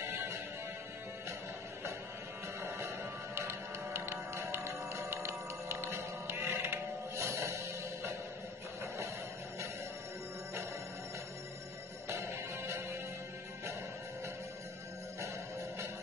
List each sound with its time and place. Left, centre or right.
0.0 s music: right
3.3 s music: right
12.1 s music: right